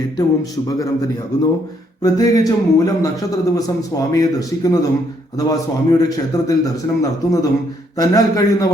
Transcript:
ഏറ്റവും ശുഭകരം തന്നെയാകുന്നു. പ്രത്യേകിച്ചും മൂലം നക്ഷത്ര ദിവസം സ്വാമിയെ ദർശിക്കുന്നതും അഥവാ സ്വാമിയുടെ ക്ഷേത്രത്തിൽ ദർശനം നടത്തുന്നതും തന്നാൽ കഴിയുന്ന